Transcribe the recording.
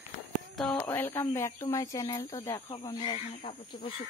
তো welcome back to my channel. তো দেখো বন্ধুরা, এখানে কাপড় চোপড়।